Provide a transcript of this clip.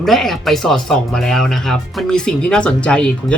ได้แอบไปสอดส่องมาแล้วนะครับ มันมีสิ่งที่น่าสนใจอีกผมจะ